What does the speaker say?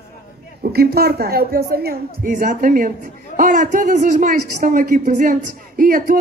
O que importa é o pensamento. Exatamente. Ora, a todas as mães que estão aqui presentes e a todos.